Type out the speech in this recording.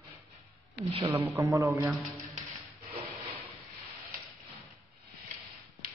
इंशाअल्लाह मुकम्मल हो गया।